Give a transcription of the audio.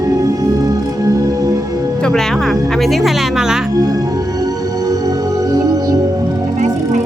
จบแล้วค่ะ Amazing Thailand มาละ ยิ้มยิ้ม Amazing.